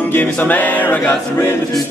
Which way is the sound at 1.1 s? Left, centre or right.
Left.